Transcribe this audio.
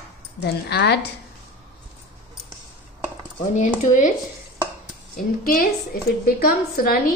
Then add onion to it. In case if it becomes runny,